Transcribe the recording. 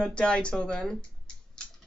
Not die till then.